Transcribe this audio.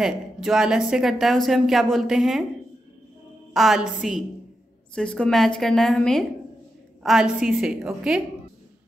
है। जो आलस्य करता है उसे हम क्या बोलते हैं? आलसी। सो इसको मैच करना है हमें आलसी से। ओके।